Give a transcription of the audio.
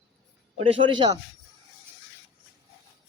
ওটা সরিষা।